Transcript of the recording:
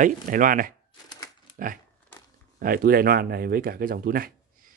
Đấy, Đài Loan này. Đây. Đấy, túi Đài Loan này với cả cái dòng túi này.